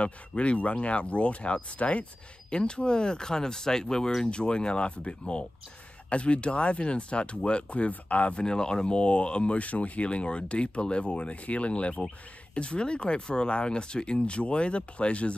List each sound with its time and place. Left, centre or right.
0.0 s speech: left
8.5 s speech: centre